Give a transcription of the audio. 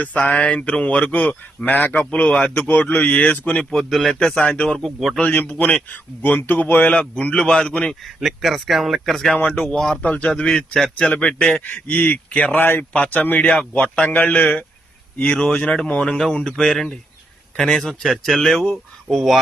సాయంత్రం వరకు మేకప్లు అద్దెకోట్లు వేసుకుని పొద్దున్నైతే సాయంత్రం వరకు గుట్టలు చింపుకుని గొంతుకు పోయేలా గుండ్లు బాదుకుని liquor scam liquor scam అంటూ వార్తలు చదివి చర్చలు పెట్టే ఈ కిరాయి పచ్చ మీడియా గొట్టంగాళ్ళు ఈ రోజునాడు మౌనంగా ఉండిపోయారండి. కనీసం చర్చలు లేవు.